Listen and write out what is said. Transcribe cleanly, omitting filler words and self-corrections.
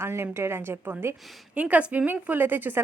Unlimited అని చెప్పి ఉంది. ఇంకా స్విమ్మింగ్ పూల్ అయితే చూసారు.